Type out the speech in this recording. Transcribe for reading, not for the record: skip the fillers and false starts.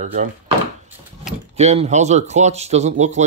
Air gun. Again, how's our clutch? Doesn't look like.